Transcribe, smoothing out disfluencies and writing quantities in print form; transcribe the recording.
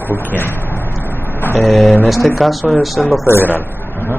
¿Por quién? En este caso es en lo federal.